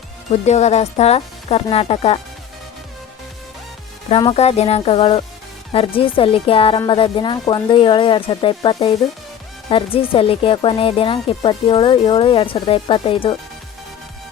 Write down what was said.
ಉದ್ಯೋಗದ ಸ್ಥಳ ಕರ್ನಾಟಕ. ಪ್ರಮುಖ ದಿನಾಂಕಗಳು: ಅರ್ಜಿ ಸಲ್ಲಿಕೆ ಆರಂಭದ ದಿನಾಂಕ 1-7-2025. ಅರ್ಜಿ ಸಲ್ಲಿಕೆಯ ಕೊನೆಯ ದಿನಾಂಕ 27-7-2025.